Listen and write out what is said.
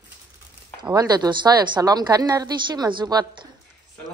اول ده دوستا یک سلام کنین هر دیشیم، از او بعد.